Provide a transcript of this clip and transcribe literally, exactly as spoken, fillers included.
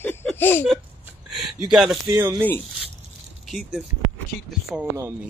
You gotta film me. Keep the keep the phone on me.